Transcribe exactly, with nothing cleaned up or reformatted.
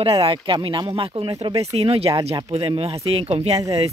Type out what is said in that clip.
Ahora caminamos más con nuestros vecinos, ya, ya podemos así en confianza decir.